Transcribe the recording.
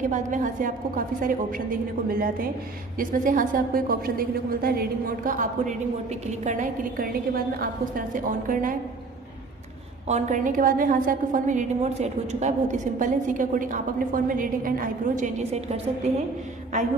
के बाद में यहाँ से आपको काफ़ी सारे ऑप्शन देखने को मिल जाते हैं, जिसमें से यहाँ से आपको एक ऑप्शन देखने को मिलता है रीडिंग मोड का। आपको रीडिंग मोड पे क्लिक करना है। क्लिक करने के बाद में आपको इस तरह से ऑन करना है। ऑन करने के बाद में यहाँ से आपके फ़ोन में reading mode set हो चुका है। बहुत ही सिंपल है। इसी के अकॉर्डिंग आप अपने फ़ोन में reading and eyebrow changes set कर सकते हैं। आई।